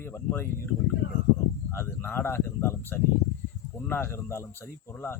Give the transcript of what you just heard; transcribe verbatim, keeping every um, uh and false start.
வன்முறையில் ஈடுபட்டு கொண்டிருக்கிறோம். அது நாடாக இருந்தாலும் சரி, பொன்னாக இருந்தாலும் சரி, பொருளாக.